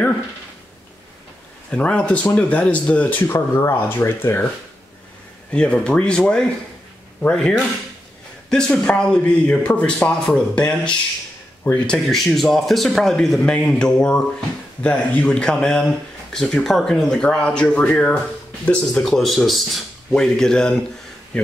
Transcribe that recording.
Here. And right out this window, that is the two-car garage right there. And you have a breezeway right here. This would probably be your perfect spot for a bench where you take your shoes off. This would probably be the main door that you would come in, because if you're parking in the garage over here, this is the closest way to get in.